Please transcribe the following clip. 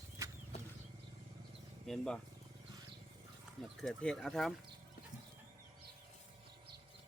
เห็นบ่ มะเขือเทศเอาทำ